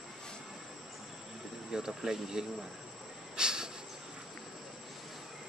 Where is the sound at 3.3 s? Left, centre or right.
Centre.